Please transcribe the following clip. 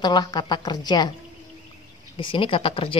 Setelah kata kerja. Di sini kata kerja.